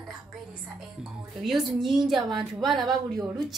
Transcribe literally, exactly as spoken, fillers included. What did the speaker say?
Views nyingi, abantu balaba buli olukya.